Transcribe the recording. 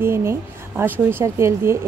দিয়ে নেই আর সরিষার তেল দিয়ে।